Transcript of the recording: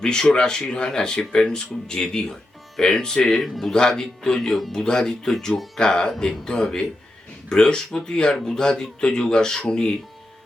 বৃষ রাশির হয় না, সে প্যারেন্টস খুব জেদি হয়। প্যারেন্টসের বুধাদিত্য যোগটা দেখতে হবে। বৃহস্পতি আর বুধাদিত্য যোগ আর শনির।